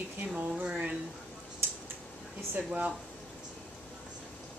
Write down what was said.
He came over and he said, well,